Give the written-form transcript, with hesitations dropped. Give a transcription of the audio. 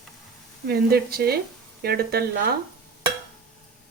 வெந்துடுச்சு, எடுத்துடலாம்.